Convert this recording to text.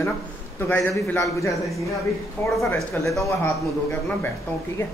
है ना। तो गाइस अभी फिलहाल कुछ ऐसा ही सीन है, अभी थोड़ा सा रेस्ट कर लेता हूँ और हाथ मुँह धो के अपना बैठता हूँ, ठीक है।